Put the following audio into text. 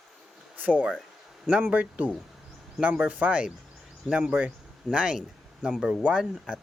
4, number 2, number 5, number 9, number 1 at